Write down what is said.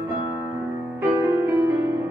(no speech)